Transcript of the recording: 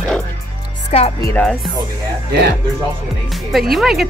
Scott beat us. Oh, the ad? Yeah. There's also an ACA. But you might get